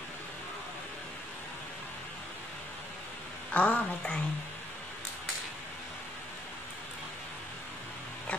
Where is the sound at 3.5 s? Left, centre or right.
Left.